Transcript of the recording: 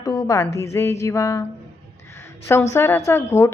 बांधिजे जीवा. संसाराचा घोट.